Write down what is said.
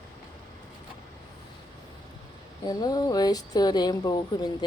얘는 웨이스트 레인보우 금인데.